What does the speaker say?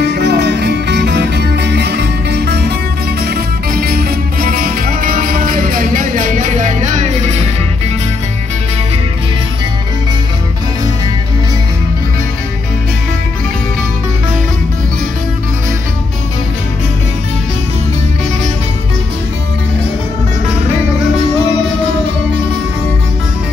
Ay, ay, ay, ay, ay, ay, ay. Rico, qué rico.